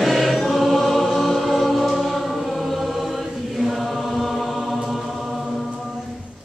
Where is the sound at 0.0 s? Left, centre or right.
Centre.